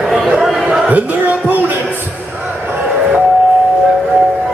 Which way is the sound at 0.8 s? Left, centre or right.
Right.